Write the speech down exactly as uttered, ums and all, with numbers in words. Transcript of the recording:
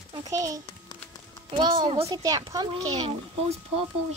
Okay. Whoa, look at that pumpkin. Wow, those purple.